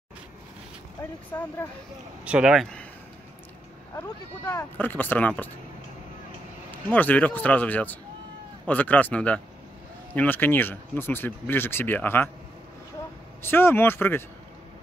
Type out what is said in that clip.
Александра. Все, давай. А руки куда? Руки по сторонам просто. Можешь за веревку сразу взяться. Вот за красную, да. Немножко ниже. Ну, в смысле, ближе к себе. Ага. Все, можешь прыгать.